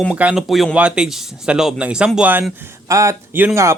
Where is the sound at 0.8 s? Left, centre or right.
Centre.